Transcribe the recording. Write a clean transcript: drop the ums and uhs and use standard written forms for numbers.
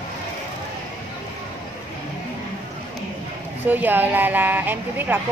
Xưa giờ là em chỉ biết là cô.